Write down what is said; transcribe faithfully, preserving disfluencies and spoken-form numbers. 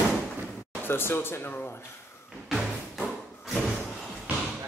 So still attempt number one.